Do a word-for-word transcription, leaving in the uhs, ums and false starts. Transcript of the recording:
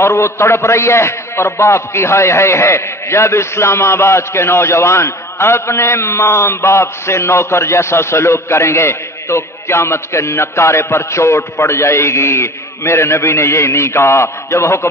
और वो तड़प रही है और बाप की हाय हाय है। जब इस्लामाबाद के नौजवान अपने मां बाप से नौकर जैसा सलूक करेंगे तो क्यामत के नकारे पर चोट पड़ जाएगी। मेरे नबी ने ये नहीं कहा जब हुक्म।